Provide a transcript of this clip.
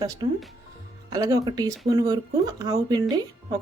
కష్టం. అలాగే 1 tea spoon వరకు ఆవు పిండి, 1